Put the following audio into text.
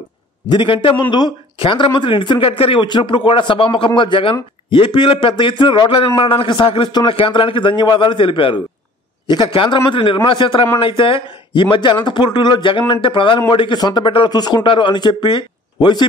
దీనికంటే ముందు కేంద్ర మంత్రి నితిన్ గడ్కరీ వచ్చినప్పుడు కూడా సభాముఖంగా జగన్ ఏపీలో పెద్ద ఎత్తున రోడ్ల నిర్మాణానికి సహకరిస్తున్న కేంద్రానికి ధన్యవాదాలు తెలిపారు. ఇక కేంద్ర మంత్రి నిర్మలా సీతారామన్ అయితే ఈ మధ్య అనంతపూర్ టూర్లో జగన్ అంటే ప్రధాని మోడీకి సొంత బిడ్డలు చూసుకుంటారు అని చెప్పి వైసీపీ.